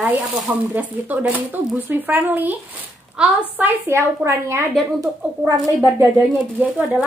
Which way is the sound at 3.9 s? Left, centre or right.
Right.